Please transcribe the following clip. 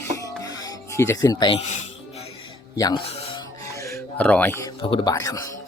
ที่จะขึ้นไป ยัง รอยพระพุทธบาทครับ